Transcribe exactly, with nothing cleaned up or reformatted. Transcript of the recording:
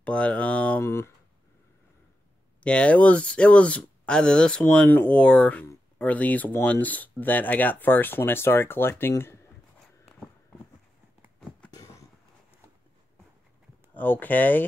But, um, yeah, it was, it was either this one or, or these ones that I got first when I started collecting. Okay.